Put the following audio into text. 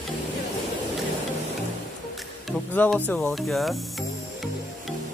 Çok güzel basıyor balık ya.